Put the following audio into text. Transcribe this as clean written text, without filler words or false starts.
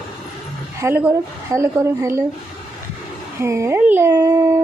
Hello করো, hello করো, hello hello.